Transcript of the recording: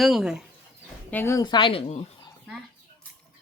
งึ่งเลย ยายงึ่งซ้ายหนึ่ง นะ